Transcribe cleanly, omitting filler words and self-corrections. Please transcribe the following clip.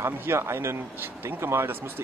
Haben hier einen, ich denke mal, das müsste